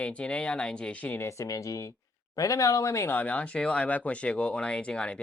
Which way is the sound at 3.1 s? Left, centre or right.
Left.